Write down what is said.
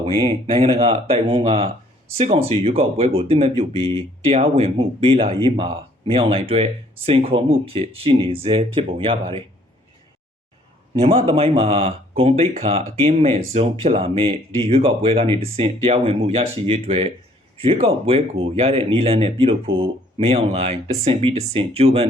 ဝင်နိုင်ငံတကာအသိုက်အဝန်းကစစ်ကောင်စီရွေးကောက်ပွဲကိုအသိအမှတ်ပြုပြီးတရားဝင်မှုပေးလာရေးမှာမင်းအောင်လှိုင်အတွက်စိန်ခေါ်မှုဖြစ်ရှိနေဆဲဖြစ်ပုံရပါတယ်။မြန်မာ့သမိုင်းမှာဂုဏ်သိက္ခာအကင်းမဲ့ဆုံးဖြစ်လာမယ့်ဒီရွေးကောက်ပွဲကနေတဆင့်တရားဝင်မှုရရှိရေးအတွက်ရွေးကောက်ပွဲကိုရတဲ့နည်းလမ်းနဲ့ပြုလုပ်ဖို့မင်းအောင်လှိုင်တဆင့်ပြီးတဆင့်ကြိုးပမ်း